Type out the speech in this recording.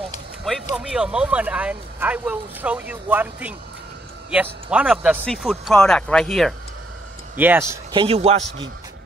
Wait for me a moment and I will show you one thing. Yes, one of the seafood product right here. Yes, can you watch?